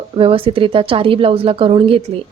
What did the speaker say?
व्यवस्थितरित्या चारही ब्लाऊजला करून घेतली.